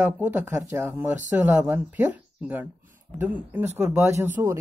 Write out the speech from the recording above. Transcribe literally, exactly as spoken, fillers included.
कोता खर्चा मगर सहलाबन फिर गंड। दोपन अमिस कोर बादशाहन सोरे।